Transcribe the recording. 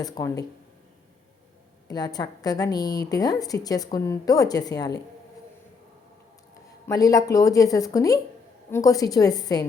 చేసుకోండి. ఇలా చక్కగా నీట్గా స్టిచ్ చేసుకుంటూ వచ్చేసేయాలి. మళ్ళీ ఇలా క్లోజ్ చేసేసుకుని ఇంకో స్టిచ్ వేసేసేయండి.